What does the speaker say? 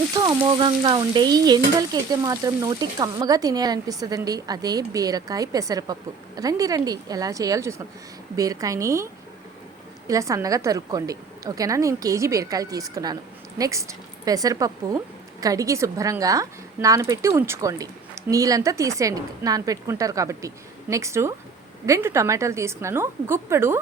ఎంతో అమోఘంగా ఉండే ఈ ఎండలకైతే మాత్రం నోటికి కమ్మగా తినేయాలనిపిస్తుందండి. అదే బీరకాయ పెసరపప్పు. రండి రండి ఎలా చేయాలో చూసుకోండి. బీరకాయని ఇలా సన్నగా తరుక్కోండి, ఓకేనా? నేను కేజీ బీరకాయలు తీసుకున్నాను. నెక్స్ట్ పెసరపప్పు కడిగి శుభ్రంగా నానబెట్టి ఉంచుకోండి. నీళ్ళంతా తీసేయండి, నానబెట్టుకుంటారు కాబట్టి. నెక్స్ట్ 2 టమాటాలు తీసుకున్నాను. గుప్పెడు.